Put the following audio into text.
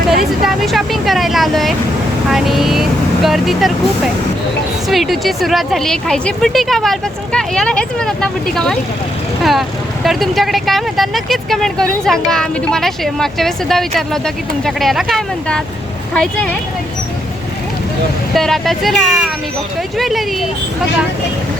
तरीसुद्धा आम्ही शॉपिंग करायला आलो आहे आणि गर्दी तर खूप आहे. स्वीटूची सुरुवात झाली आहे खायची बुड्डी कमालपासून. का याला हेच म्हणतात ना बुड्डी कमाल? हां, तर तुमच्याकडे काय म्हणतात नक्कीच कमेंट करून सांगा. आम्ही तुम्हाला मागच्या वेळेस सुद्धा विचारलं होतं की तुमच्याकडे याला काय म्हणतात. खायचं आहे तर आता चला, आम्ही बघतोय ज्वेलरी. बघा.